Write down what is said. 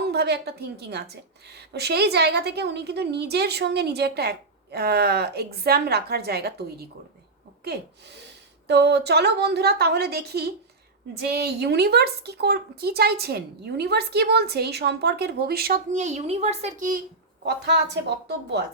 ভাবে একটা থিঙ্কিং আছে। তো সেই জায়গা থেকে উনি কিন্তু নিজের সঙ্গে নিজে একটা এক্সাম রাখার জায়গা তৈরি করবে। ওকে, তো চলো বন্ধুরা, তাহলে দেখি যে ইউনিভার্স কি চাইছেন, ইউনিভার্স কি বলছে, এই সম্পর্কের ভবিষ্যৎ নিয়ে ইউনিভার্সের কি কথা আছে, বক্তব্য আছে।